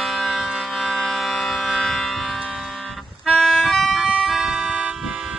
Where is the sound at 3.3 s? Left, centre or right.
Centre.